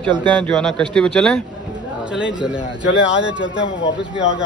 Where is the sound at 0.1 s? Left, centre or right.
Centre.